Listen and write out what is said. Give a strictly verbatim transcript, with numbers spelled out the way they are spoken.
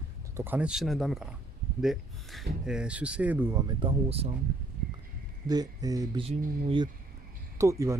ちょっと加熱しないとダメかな。で、えー、主成分はメタホウ酸で、えー、美人の湯と言われ